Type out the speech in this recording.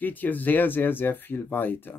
Geht hier sehr, sehr, sehr viel weiter.